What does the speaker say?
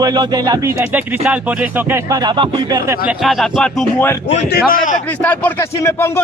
Suelo de la vida es de cristal, por eso caes para abajo y ves reflejada toda tu muerte. No hables de cristal porque si me pongo